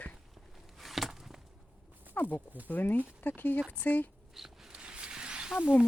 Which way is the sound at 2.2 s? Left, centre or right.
Left.